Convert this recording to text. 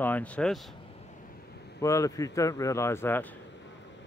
Sign says. Well, if you don't realise that,